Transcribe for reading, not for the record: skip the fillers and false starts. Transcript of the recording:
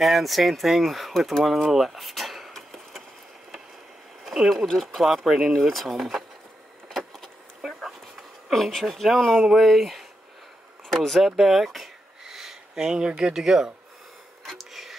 And same thing with the one on the left. It will just plop right into its home. Make sure it's down all the way, close that back, and you're good to go.